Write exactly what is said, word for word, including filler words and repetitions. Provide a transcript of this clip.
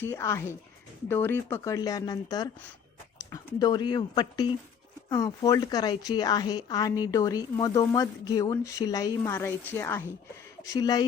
आहे. दोरी पकडल्यानंतर दोरी पट्टी फोल्ड करायची आहे आणि दोरी मधोमध घेऊन शिलाई मारायची आहे. शिलाई.